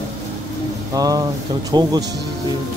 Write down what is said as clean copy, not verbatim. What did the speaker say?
아, 그냥 좋은 거 주시지.